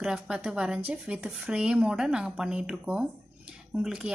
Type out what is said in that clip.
Graph பார்த்து வரைஞ்சி with ஃப்ரேமோடு நாங்கள் பண்ணிகிட்ருக்கோம். உங்களுக்கு.